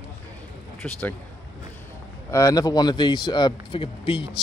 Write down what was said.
Interesting. Another one of these, I think a B.